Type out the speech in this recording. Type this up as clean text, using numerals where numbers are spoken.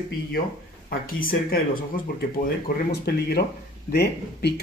Cepillo aquí cerca de los ojos porque corremos peligro de picar.